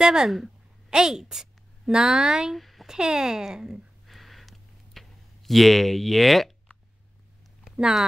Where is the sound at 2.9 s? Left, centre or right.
Centre.